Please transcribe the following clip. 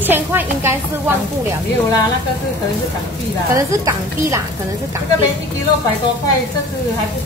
1000块应该是忘不了。没有啦，那个是可能是港币啦。可能是港币啦，可能是港币。这个边1 kilo 100多块，这次还不。